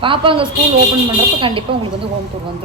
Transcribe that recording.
பாப்பாங்க school open பண்ணுறப்ப கண்டிப்பாக உங்களுக்கு வந்து ஹோம் டூர் வந்துடும்.